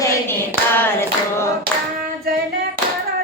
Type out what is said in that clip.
જઈને કરશો? ક્યાં જઈને.